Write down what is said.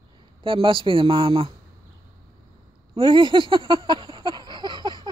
That must be the mama. Look at